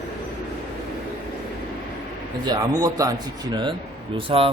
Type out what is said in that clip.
현재 아무것도 안 찍히는 요.